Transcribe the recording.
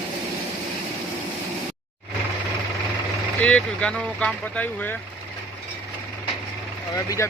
એક વીઘાનું કામ પતાવ્યું છે. હવે બીજા.